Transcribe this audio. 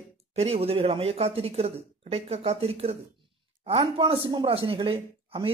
பெரிய உதவிகள் அமைய காத்திருக்கிறது, கிடைக்க காத்திருக்கிறது. ஆண்பான சிம்மம் ராசினிகளே, அமைதி.